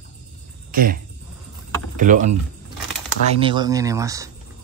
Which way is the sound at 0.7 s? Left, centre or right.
Centre.